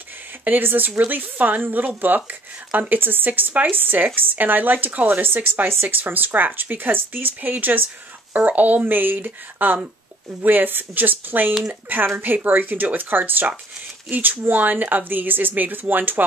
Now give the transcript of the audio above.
And it is this really fun little book. It's a 6x6, and I like to call it a 6x6 from scratch because these pages are all made with just plain pattern paper, or you can do it with cardstock. Each one of these is made with 1/12.